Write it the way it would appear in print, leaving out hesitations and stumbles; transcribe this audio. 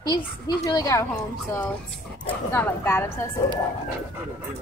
He's really got home, so he's not like that obsessive.